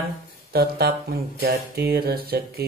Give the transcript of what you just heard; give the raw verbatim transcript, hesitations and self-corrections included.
Tetap menjadi rezeki.